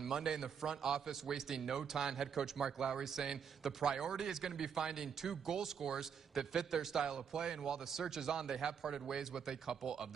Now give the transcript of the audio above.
Monday in the front office, wasting no time, head coach Mark Lowry saying the priority is going to be finding two goal scorers that fit their style of play. And while the search is on, they have parted ways with a couple of